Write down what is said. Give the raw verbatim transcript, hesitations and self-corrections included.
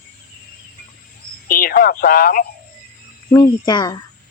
สี่ห้าสาม มีจ้า